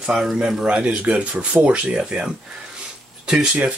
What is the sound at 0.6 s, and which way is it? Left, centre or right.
Speech, right.